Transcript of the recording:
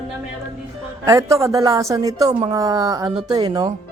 Na meron din po tayo. Ay, ito, kadalasan nito, mga ano to eh, no?